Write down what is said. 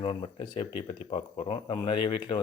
Environment சேஃப்டியை பற்றி பார்க்க போகிறோம். நம்ம நிறைய வீட்டில்.